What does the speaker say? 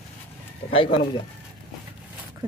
ତ ଖାଇ କନ ପୂଜା।